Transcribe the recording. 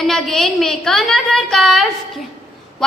And again make another curve.